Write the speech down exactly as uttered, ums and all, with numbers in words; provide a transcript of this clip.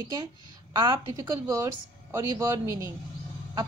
ठीक है, आप डिफ़िकल्ट वर्ड्स और ये वर्ड मीनिंग।